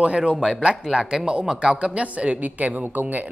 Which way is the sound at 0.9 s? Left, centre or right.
Right.